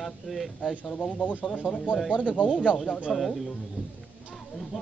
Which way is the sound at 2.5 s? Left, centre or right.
Centre.